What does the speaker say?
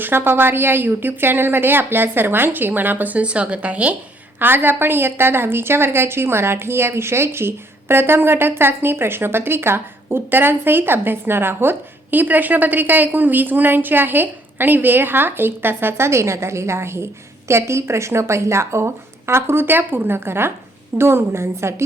कृष्णा पवार या यूट्यूब चॅनलमध्ये आपल्या सर्वांचे मनापासून स्वागत आहे. आज आपण इयत्ता 10वीच्या वर्गाची मराठी या विषयाची प्रथम घटक चाचणी प्रश्नपत्रिका उत्तरांसहित अभ्यासणार आहोत. ही प्रश्नपत्रिका एकूण 20 गुणांची आहे आणि वेळ हा 1 तासाचा देण्यात आलेला आहे. त्यातील प्रश्न पहिला अ, आकृत्या पूर्ण करा, 2 गुणांसाठी.